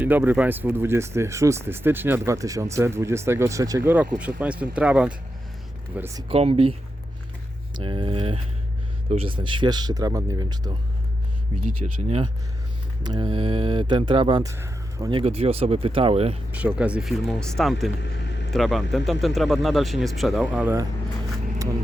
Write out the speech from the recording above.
Dzień dobry Państwu, 26 stycznia 2023 roku. Przed Państwem Trabant w wersji kombi. To już jest ten świeższy Trabant, nie wiem, czy to widzicie, czy nie. Ten Trabant, o niego dwie osoby pytały przy okazji filmu z tamtym Trabantem. Tamten Trabant nadal się nie sprzedał, ale on